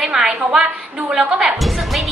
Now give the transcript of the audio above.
ไหมเพราะว่าดูแล้วก็แบบรู้สึกไม่ดี